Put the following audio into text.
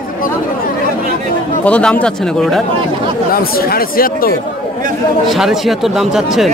কত দাম চাচ্ছেন গরুটার? দাম 76.5। 76.5 দাম চাচ্ছেন।